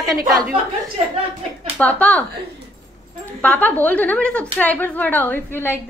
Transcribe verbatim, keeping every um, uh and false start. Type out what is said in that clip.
का निकाल रही हूँ। पापा पापा बोल दो ना मेरे सब्सक्राइबर्स बढ़ाओ if you like.